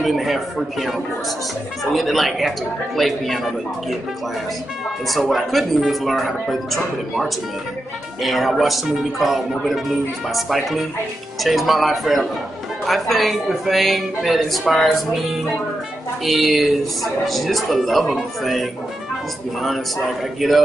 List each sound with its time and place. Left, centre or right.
0.0 s speech: centre
5.3 s speech: centre
20.3 s speech: centre